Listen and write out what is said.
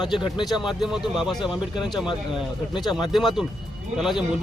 राज्यघटनेच्या माध्यमातून, बाबासाहेब आंबेडकरांच्या घटनेच्या माध्यमातून त्याला जे मूलभूत